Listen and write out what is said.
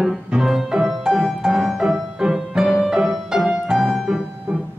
(no speech)